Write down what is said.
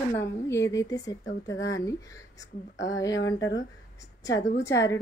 ఏదైతే సెట్ అవుతుందా అని. ఏమంటారు, చదువు చారుడు.